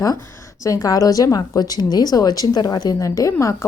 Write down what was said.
So ఇంకా ఆ రోజే మా అక్క వచ్చింది. సో వచ్చిన తర్వాత ఏంటంటే మా అక్క